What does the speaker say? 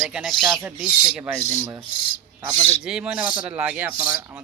এখানে একটা আছে 20 থেকে 22 দিন বয়স। তো আপনাদের যেই ময়না বাচ্চাটা লাগে আপনারা আমাদের।